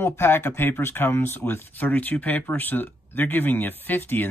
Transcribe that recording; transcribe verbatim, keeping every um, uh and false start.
Pack of papers comes with thirty-two papers, so they're giving you fifty in.